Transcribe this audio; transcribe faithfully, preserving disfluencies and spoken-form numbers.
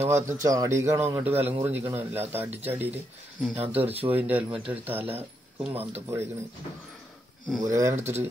ഭാഗത്ത് ചാടിക്കാണോ അങ്ങോട്ട് വിലം കുറിഞ്ഞിക്കണോ അല്ലാത്ത അടിച്ചടിയിൽ ഞാൻ തെറിച്ചു പോയി. എന്റെ ഹെൽമെറ്റ് തലക്കും മന്തപ്പോഴേക്കണ് ഊരവേദന എടുത്തിട്ട്.